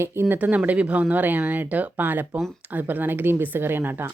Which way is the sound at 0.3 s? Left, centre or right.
Right.